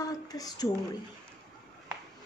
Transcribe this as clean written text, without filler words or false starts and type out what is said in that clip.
Start the story.